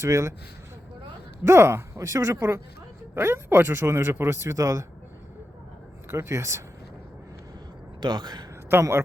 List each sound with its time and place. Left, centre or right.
0.0 s speech: right
1.5 s speech: right
6.1 s speech: right
8.0 s speech: right
8.7 s speech: right